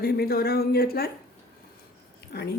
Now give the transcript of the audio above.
मी दोरा होऊन घेतला आहे आणि.